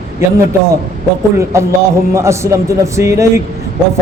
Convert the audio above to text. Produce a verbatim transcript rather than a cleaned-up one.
എന്നിട്ടോ വഖുൽ അല്ലാഹുമ്മ അസ്ലംതു നഫ്സി ഇലൈക്.